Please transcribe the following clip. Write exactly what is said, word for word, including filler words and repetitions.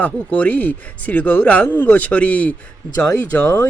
বাহু করি শ্রী গৌরাঙ্গ সরি, জয় জয়।